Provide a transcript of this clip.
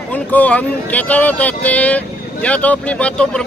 उनको हम चेताना चाहते हैं, या तो अपनी बातों पर।